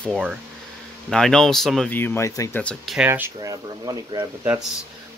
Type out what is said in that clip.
Now I know some of you might think that's a cash grab or a money grab, but that's